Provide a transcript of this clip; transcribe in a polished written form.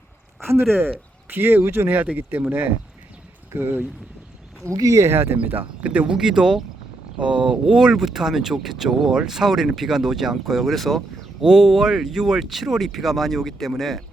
하늘에 비에 의존해야 되기 때문에 그 우기에 해야 됩니다. 근데 우기도 5월부터 하면 좋겠죠. 5월, 4월에는 비가 오지 않고요. 그래서 5월, 6월, 7월이 비가 많이 오기 때문에.